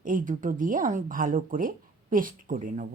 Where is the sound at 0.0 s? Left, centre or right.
Right.